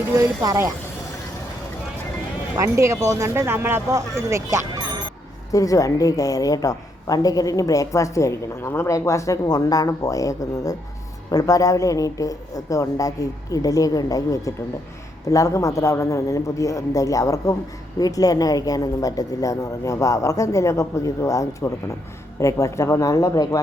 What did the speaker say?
വീഡിയോയിൽ പറയാം. വണ്ടിയൊക്കെ പോകുന്നുണ്ട്, നമ്മളപ്പോൾ ഇത് വെക്കാം. തിരിച്ച് വണ്ടി കയറി കേട്ടോ. വണ്ടി കയറി ഇനി ബ്രേക്ക്ഫാസ്റ്റ് കഴിക്കണം. നമ്മൾ ബ്രേക്ക്ഫാസ്റ്റൊക്കെ കൊണ്ടാണ് പോയേക്കുന്നത്. വെളുപ്പാൻ രാവിലെ എണീറ്റ് ഒക്കെ ഉണ്ടാക്കി ഇഡലിയൊക്കെ ഉണ്ടാക്കി വെച്ചിട്ടുണ്ട്. പിള്ളേർക്ക് മാത്രം അവിടെ നിന്ന് എന്തെങ്കിലും പുതിയ എന്തെങ്കിലും, അവർക്കും വീട്ടിൽ തന്നെ കഴിക്കാനൊന്നും പറ്റത്തില്ല എന്ന് പറഞ്ഞു. അപ്പോൾ അവർക്ക് എന്തെങ്കിലുമൊക്കെ പുതിയത് വാങ്ങിച്ചു കൊടുക്കണം ബ്രേക്ക്ഫാസ്റ്റ്. അപ്പോൾ നല്ല ബ്രേക്ക്ഫാസ്റ്റ്.